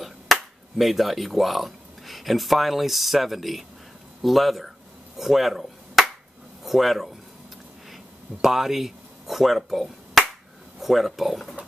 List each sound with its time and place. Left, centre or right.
0.0 s speech: centre
4.2 s chop: centre
6.6 s speech: centre